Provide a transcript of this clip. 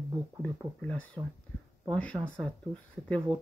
Beaucoup de population. Bonne chance à tous. C'était votre